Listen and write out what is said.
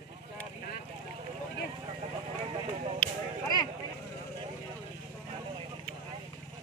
Pare.